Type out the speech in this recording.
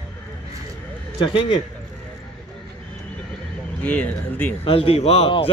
चखेंगे? ये हल्दी है। हल्दी, वाह।